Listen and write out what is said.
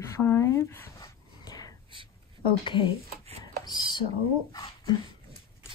5. Okay, so.